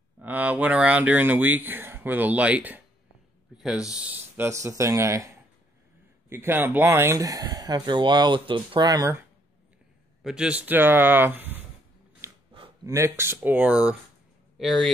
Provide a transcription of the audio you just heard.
Went around during the week with a light because that's the thing, I get kind of blind after a while with the primer. But just nicks or areas.